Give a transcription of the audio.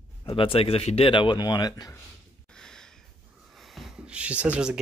I was about to say, because if you did, I wouldn't want it. She says there's a